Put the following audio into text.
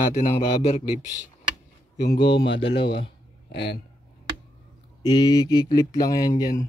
Natin ng rubber clips. Yung goma, dalawa. Ayan. I-clip lang yan dyan.